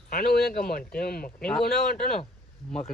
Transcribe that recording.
આનું એ કે મન કે મખની બનાવો ટનો. મખણી.